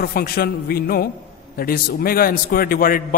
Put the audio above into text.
Function we know, that is omega n square divided by.